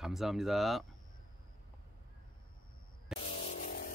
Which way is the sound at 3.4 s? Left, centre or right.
Left.